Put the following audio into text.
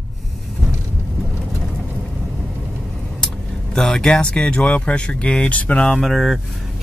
The gas gauge, oil pressure gauge, speedometer,